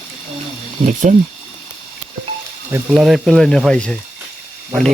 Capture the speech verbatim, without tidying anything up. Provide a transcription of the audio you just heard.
দেখছেন? এই পোলারে পেলে পাইছে। মানে।